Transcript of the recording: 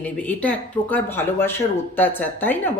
নেবে। এটা এক প্রকার ভালোবাসার অত্যাচার, তাই না?